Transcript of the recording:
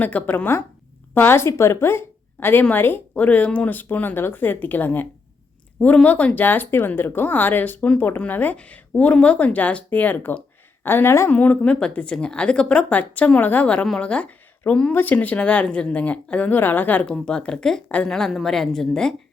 அதுக்கப்புறமா பாசிப்பருப்பு அதே மாதிரி ஒரு 3 ஸ்பூன் அந்தளவுக்கு சேர்த்திக்கலாங்க. ஊறும்போது கொஞ்சம் ஜாஸ்தி வந்திருக்கும். 6-7 ஸ்பூன் போட்டோம்னாவே ஊறும்போது கொஞ்சம் ஜாஸ்தியாக இருக்கும். அதனால் 3க்குமே பத்துச்சுங்க. அதுக்கப்புறம் பச்சை மிளகா, வர மிளகா ரொம்ப சின்ன சின்னதாக அரிஞ்சிருந்தேங்க. அது வந்து ஒரு அழகாக இருக்கும் பார்க்குறக்கு. அதனால் அந்த மாதிரி அரிஞ்சிருந்தேன்.